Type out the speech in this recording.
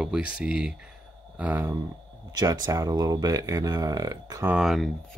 See juts out a little bit in a convex.